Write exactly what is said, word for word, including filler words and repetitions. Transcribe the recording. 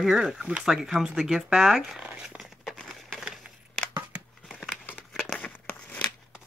Here, it looks like it comes with a gift bag.